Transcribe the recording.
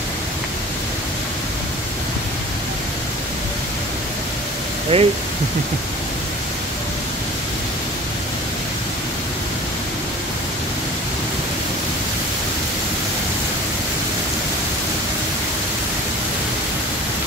Hey.